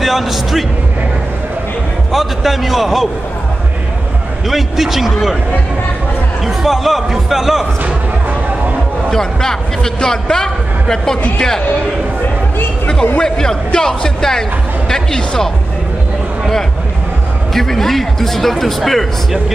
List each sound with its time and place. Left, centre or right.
0.0 s speech: centre
2.1 s speech: centre
4.5 s speech: centre
6.4 s speech: centre
9.1 s a man's voice: centre
13.2 s a man's voice: centre
17.6 s speech: centre